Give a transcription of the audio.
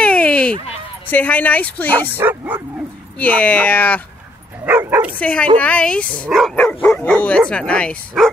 Hey! Say hi nice, please. Yeah. Say hi nice. Oh, that's not nice.